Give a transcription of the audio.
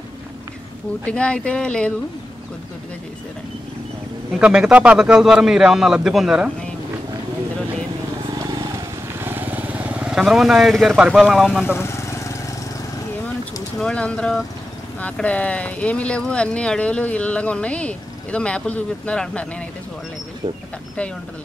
పూర్తిగా అయితే లేదు, కొద్ది కొద్దిగా చేశారండి. ఇంకా మిగతా పథకాల ద్వారా మీరు ఏమన్నా లబ్ధి పొందారా? ఇందులో లేదు. చంద్రబాబు నాయుడు గారి పరిపాలన ఎలా ఉందంటారు? ఏమన్నా చూసిన వాళ్ళు అందరూ అక్కడ ఏమీ లేవు, అన్ని అడవులు ఇళ్ళగా ఉన్నాయి, ఏదో మ్యాపులు చూపిస్తున్నారు అంటున్నారు. నేనైతే చూడలేదు, కరెక్ట్ అయి ఉంటుంది.